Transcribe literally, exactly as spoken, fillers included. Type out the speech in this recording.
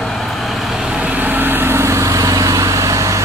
(no speech)